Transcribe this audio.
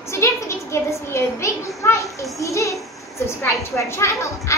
So don't forget to give this video a big like if you did, subscribe to our channel.